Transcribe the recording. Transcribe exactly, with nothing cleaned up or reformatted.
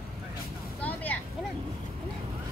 左边。